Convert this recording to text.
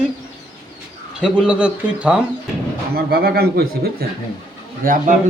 সে বললো যে তুই থাম। আমার বাবাকে আমি কইছি, বুঝছেন, যে আব্বা।